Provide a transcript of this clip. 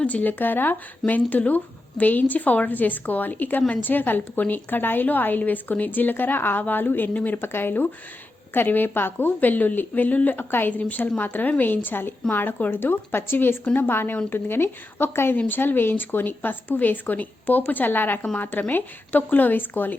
జీలకర్ర, మెంతులు వేయించి పౌడర్ చేసుకోవాలి. ఇక మంచిగా కలుపుకొని కడాయిలో ఆయిల్ వేసుకొని జీలకర్ర, ఆవాలు, ఎండుమిరపకాయలు, కరివేపాకు, వెల్లుల్లి ఒక 5 నిమిషాలు మాత్రమే వేయించాలి, మాడకూడదు. పచ్చి వేసుకున్న బాగానే ఉంటుంది కానీ ఒక 5 నిమిషాలు వేయించుకొని పసుపు వేసుకొని పోపు చల్లారాక మాత్రమే తొక్కులో వేసుకోవాలి.